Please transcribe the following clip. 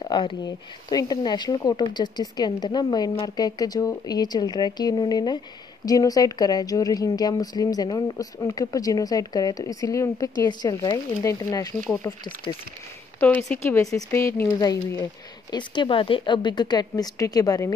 आ रही हैं। तो international court of justice के अंदर ना म्यांमार का एक जो ये चल रहा है कि उन्होंने ना जीनोसाइड करा है, जो रोहिंग्या मुस्लिम्स है ना उनके ऊपर जीनोसाइड करा है, तो इसीलिए उन पर केस चल रहा है in the International Court of Justice. तो इसी की बेसिस पे ये न्यूज़ आई हुई है। इसके बाद है a big cat mystery के बारे में।